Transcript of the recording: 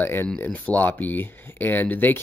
and floppy, and they